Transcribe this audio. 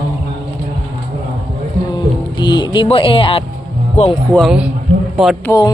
ดี ดีบ่แออัด กว้างขวาง ปลอดโปร่ง